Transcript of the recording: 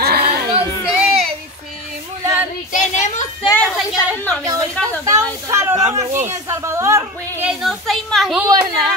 No sé disimular. Tenemos sed, señores, porque ahorita está un calorón aquí en El Salvador que no se imagina.